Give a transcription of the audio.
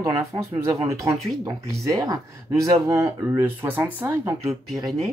Dans la France, nous avons le 38, donc l'Isère. Nous avons le 65, donc le Pyrénées.